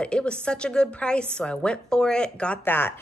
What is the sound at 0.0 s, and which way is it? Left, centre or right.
Speech, left.